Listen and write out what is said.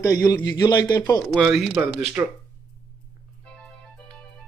That you like that part? Well, he about to destroy.